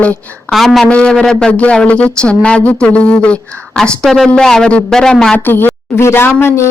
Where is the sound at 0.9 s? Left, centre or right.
Centre.